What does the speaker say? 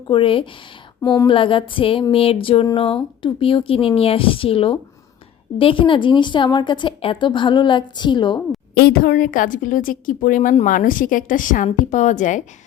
করে মোম লাগাচ্ছে, মেয়ের জন্য টুপিও কিনে নিয়ে আসছিল। দেখে না জিনিসটা আমার কাছে এত ভালো লাগছিল। এই ধরনের কাজগুলো যে কি পরিমাণ মানসিক একটা শান্তি পাওয়া যায়।